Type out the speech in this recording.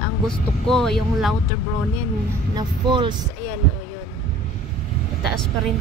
Ang gusto ko, yung Lauterbrunnen na falls. Ayan, o, yun. Mataas pa rin.